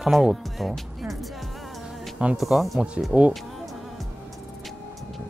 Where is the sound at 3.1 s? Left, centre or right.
Right.